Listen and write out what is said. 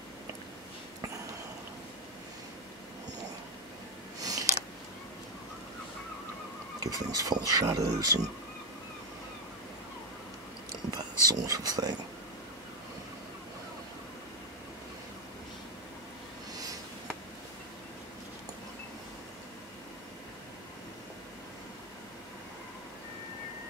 Give things false shadows and that sort of thing.